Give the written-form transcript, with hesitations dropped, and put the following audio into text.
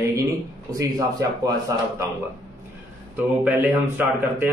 रहेगी नहीं, उसी हिसाब से आपको आज सारा बताऊंगा। तो पहले हम स्टार्ट करते हैं।